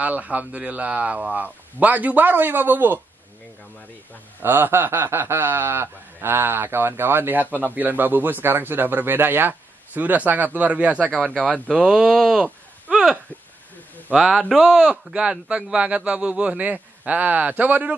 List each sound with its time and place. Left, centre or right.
0.0 s a man's voice: centre
4.4 s a man's voice: right; by 12.0 s centre
12.0 s speech: centre
14.2 s speech: centre
14.5 s a man's voice: centre